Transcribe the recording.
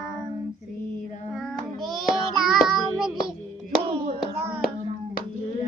Shri Ram Jai Ram Jai Ram.